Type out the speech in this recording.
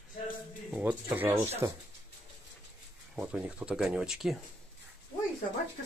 Вот, пожалуйста. Вот у них тут огонечки. Ой, собачка.